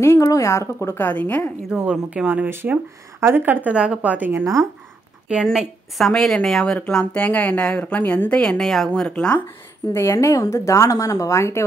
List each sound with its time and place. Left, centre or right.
0.0 s a woman's voice: left
0.9 s a woman's voice: left
1.7 s speech: centre
3.6 s a woman's voice: centre
5.3 s a woman's voice: centre
7.2 s a woman's voice: centre
9.9 s a woman's voice: left